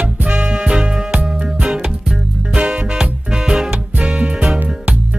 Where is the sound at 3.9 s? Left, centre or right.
Right.